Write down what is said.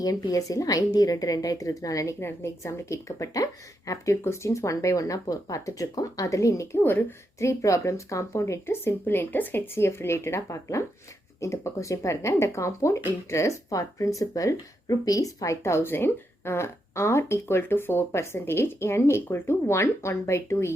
டிஎன்பிஎஸ்சியில் 5/2/2024 அன்றைக்கி நடந்த எக்ஸாமில் கேட்கப்பட்ட aptitude questions one by ஒன்னாக பார்த்துட்ருக்கோம். அதில் இன்றைக்கி ஒரு three problems, compound interest, simple interest, HCF ரிலேட்டடாக பார்க்கலாம். இந்த கொஸ்டின் பாருங்கள். இந்த compound interest for principal ₹5,000, R equal to 4 percentage, n equal to 1 1 by 2.